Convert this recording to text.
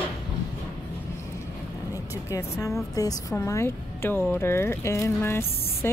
I need to get some of this for my daughter and myself.